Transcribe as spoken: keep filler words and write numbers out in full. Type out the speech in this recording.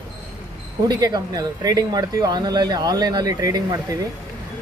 ಹೂಡಿಕೆ ಕಂಪ್ನಿ ಅದು. ಟ್ರೇಡಿಂಗ್ ಮಾಡ್ತೀವಿ, ಆನ್ಲೈನಲ್ಲಿ ಆನ್ಲೈನಲ್ಲಿ ಟ್ರೇಡಿಂಗ್ ಮಾಡ್ತೀವಿ.